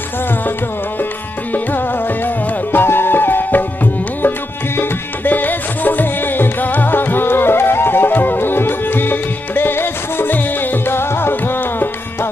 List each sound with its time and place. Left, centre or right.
2.2 s music: left